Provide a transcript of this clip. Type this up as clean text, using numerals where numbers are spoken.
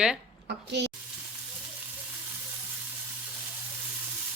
오케이.